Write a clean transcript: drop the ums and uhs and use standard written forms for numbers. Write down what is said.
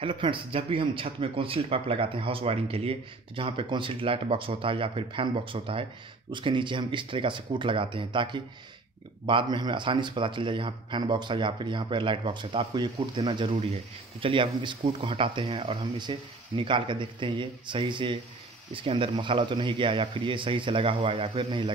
Hello friends, जब भी हम छत में कॉन्सील्ड पाइप लगाते हैं हाउस वायरिंग के लिए, तो जहाँ पे concealed light box होता है या फिर फैन बॉक्स होता है, उसके नीचे हम इस तरीक़ा से कूट लगाते हैं ताकि बाद में हमें आसानी से पता चल जाए यहाँ पे फैन बॉक्स है या फिर यहाँ पे लाइट बॉक्स है। तो आपको ये कूट देना ज़रूरी है। तो चलिए अब हम इस कूट को हटाते हैं और हम इसे निकाल कर देखते हैं ये सही से इसके अंदर मसाला तो नहीं गया या फिर ये सही से लगा हुआ है या फिर नहीं लगा।